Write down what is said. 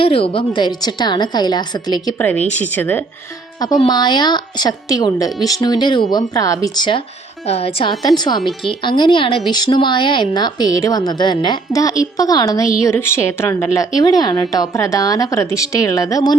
രൂപം ധരിച്ചിട്ടാണ് കൈലാസത്തിലേക്ക് പ്രവേശിച്ചത്. അപ്പോൾ മായാ ശക്തി കൊണ്ട് വിഷ്ണുവിന്റെ രൂപം പ്രാപിച്ച ചാത്തൻ സ്വാമിക്ക് അങ്ങനെയാണ് വിഷ്ണുമായ എന്ന പേര് വന്നത് തന്നെ. ഇപ്പം കാണുന്ന ഈ ഒരു ക്ഷേത്രം ഉണ്ടല്ലോ, ഇവിടെയാണ് കേട്ടോ പ്രധാന പ്രതിഷ്ഠയുള്ളത്.